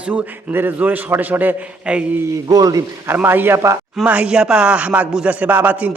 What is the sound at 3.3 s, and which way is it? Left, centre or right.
Speech, right.